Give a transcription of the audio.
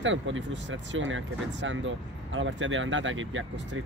Un po' di frustrazione anche pensando alla partita dell'andata che vi ha costretto.